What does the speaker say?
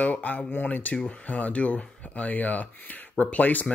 I wanted to do a replacement.